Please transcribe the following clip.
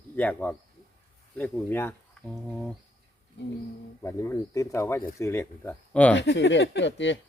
แยกออก เลขหูเมีย อ๋อ บัดนี้มันตื่นเช้าว่าจะซื้อเลขตัว เออ ซื้อเลขเพื่อตี